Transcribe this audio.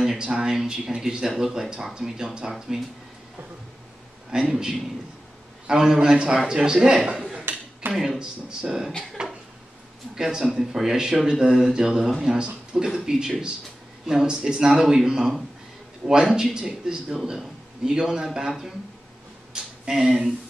Your time, and she kind of gives you that look like, talk to me, don't talk to me. I knew what she needed. I went over and I talked to her. I said, hey, come here, let's I've got something for you. I showed her the dildo. You know, I said, look at the features. No, it's not a Wii remote. Why don't you take this dildo? And you go in that bathroom and